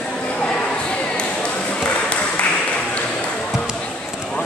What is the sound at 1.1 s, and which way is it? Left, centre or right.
Ping, centre.